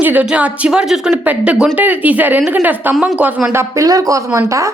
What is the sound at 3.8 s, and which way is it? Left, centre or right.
Speech, right.